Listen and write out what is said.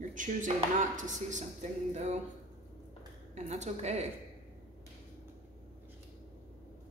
You're choosing not to see something, though, and that's okay.